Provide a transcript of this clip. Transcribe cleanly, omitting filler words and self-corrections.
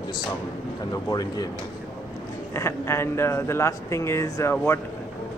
Be some kind of boring game. And the last thing is what